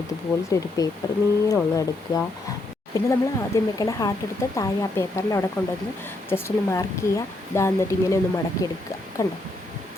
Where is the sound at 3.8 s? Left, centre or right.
Centre.